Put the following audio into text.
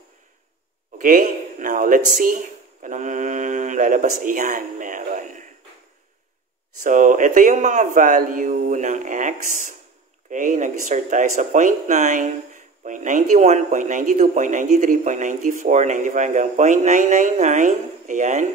Okay, now let's see. Anong lalabas? Ayan, meron. So, ito yung mga value ng x. Okay, nag-start tayo sa 0.9, 0.91, 0.92, 0.93, 0.94, 95 hanggang 0.999. Ayan.